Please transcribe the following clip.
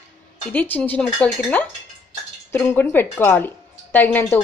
ఇది చిన్న చిన్న ముక్కల కింద తురుముకుని పెట్టుకోవాలి. తగినంత.